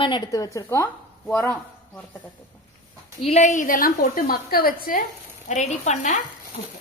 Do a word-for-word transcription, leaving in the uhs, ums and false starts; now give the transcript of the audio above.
எடுத்து வச்சிருக்கோம். உரம் உரத்தை கற்றுப்போம். இலை இதெல்லாம் போட்டு மக்க வச்சு ரெடி பண்ண.